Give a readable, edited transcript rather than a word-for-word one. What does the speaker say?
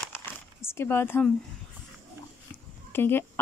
इसके बाद हम कहेंगे।